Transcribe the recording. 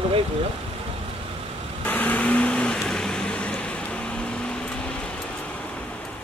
Away from you.